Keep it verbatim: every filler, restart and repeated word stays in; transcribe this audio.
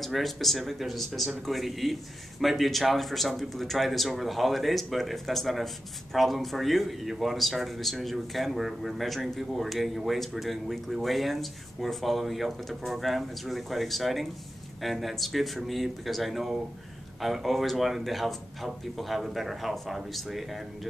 It's very specific. There's a specific way to eat. It might be a challenge for some people to try this over the holidays, but if that's not a f- problem for you, you want to start it as soon as you can. We're, we're measuring people, we're getting your weights, we're doing weekly weigh-ins, we're following you up with the program. It's really quite exciting, and that's good for me because I know I always wanted to help, help people have a better health, obviously, and